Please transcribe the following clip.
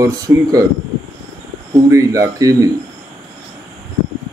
और सुनकर पूरे इलाके में।